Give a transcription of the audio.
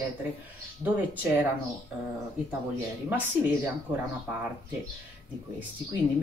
Pietre dove c'erano i tavolieri, ma si vede ancora una parte di questi. Quindi.